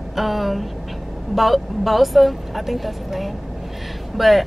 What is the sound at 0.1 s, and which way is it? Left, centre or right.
Speech, centre.